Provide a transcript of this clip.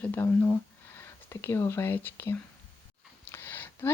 Давно. Ось такі овечки.